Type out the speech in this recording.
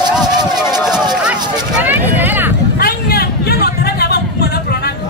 Enye ye nɔ te ɖe miaƒe ŋkume le gblɔ na mi.